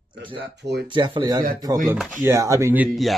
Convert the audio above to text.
At that point, definitely have a problem. Winch, yeah, I mean,